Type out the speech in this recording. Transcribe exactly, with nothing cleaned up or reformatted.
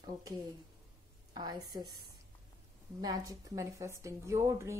Okay, Isis, magic manifesting your dream.